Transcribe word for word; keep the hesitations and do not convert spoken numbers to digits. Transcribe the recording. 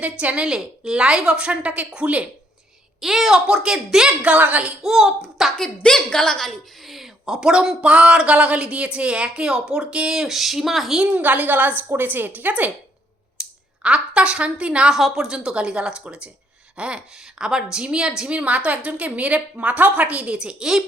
চ্যানেলে লাইভ অপশানটাকে খুলে এ অপরকে দেখ গালাগালি, ও তাকে দেখ গালাগালি, অপরম্পার গালাগালি দিয়েছে, একে অপরকে সীমাহীন গালিগালাজ করেছে, ঠিক আছে? আত্মা শান্তি না হওয়া পর্যন্ত গালিগালাজ করেছে। হ্যাঁ, আবার ঝিমি আর ঝিমির মা তো একজনকে মেরে মাথাও ফাটিয়ে দিয়েছে। এই।